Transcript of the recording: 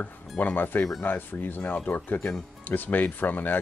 One of my favorite knives for using outdoor cooking. It's made from an